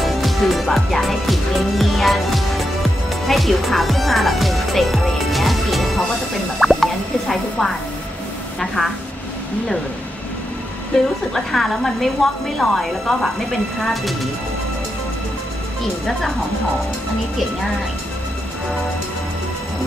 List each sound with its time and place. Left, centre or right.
0.0 s music: centre
0.9 s speech: centre
6.6 s drip: centre
7.2 s a woman's voice: centre
8.5 s speech: centre
10.9 s a woman's voice: centre
11.3 s a woman's voice: centre
16.1 s a woman's voice: centre